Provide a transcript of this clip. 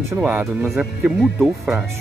Continuado, mas é porque mudou o frasco.